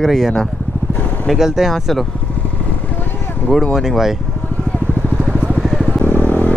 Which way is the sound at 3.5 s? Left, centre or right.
Centre.